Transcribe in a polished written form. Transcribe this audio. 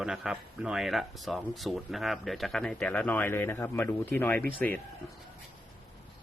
นะครับหน่อยละ2สูตรนะครับ เดี๋ยวจะคัดให้แต่ละหน่อยเลยนะครับ มาดูที่หน่อยพิเศษ